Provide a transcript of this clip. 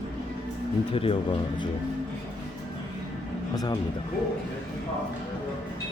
인테리어가 아주 화사합니다.